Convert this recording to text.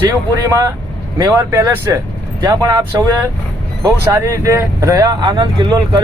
શિવપુરીમાં Mewar palace છે, ત્યાં પણ આપ સૌએ બહુ સારી રીતે રહ્યા, આનંદ કિલ્લોલ કર્યો.